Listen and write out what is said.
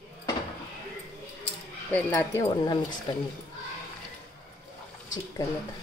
இப்போ எல்லாத்தையும் ஒன்றா மிக்ஸ் பண்ணிடணும். சிக்கனு.